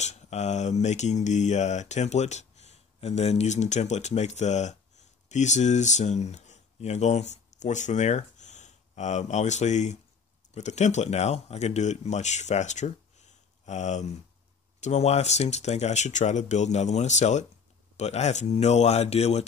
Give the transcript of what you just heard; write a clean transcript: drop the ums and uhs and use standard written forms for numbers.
Making the template and then using the template to make the pieces and going forth from there. Obviously, with the template now, I can do it much faster. So my wife seems to think I should try to build another one and sell it, but I have no idea what